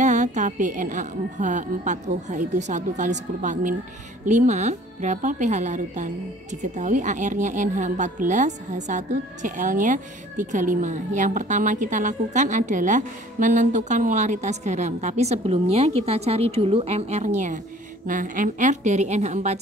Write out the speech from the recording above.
KBNaH4OH itu 1 kali 10 pangkat min 5, berapa pH larutan? Diketahui AR-nya NH14, H1, Cl-nya 35. Yang pertama kita lakukan adalah menentukan molaritas garam. Tapi sebelumnya kita cari dulu MR-nya. Nah, MR dari NH4